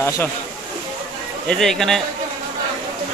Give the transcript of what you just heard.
আসো, এই যে এখানে।